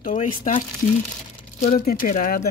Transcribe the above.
Então está aqui, toda temperada.